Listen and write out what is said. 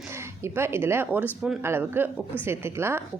இப்போ இதில் ஒரு ஸ்பூன் அளவுக்கு உப்பு சேர்த்துக்கலாம்.